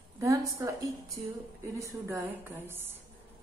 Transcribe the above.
Dan setelah itu, ini sudah ya guys.